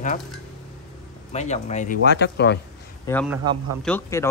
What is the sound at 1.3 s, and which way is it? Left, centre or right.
Speech, left.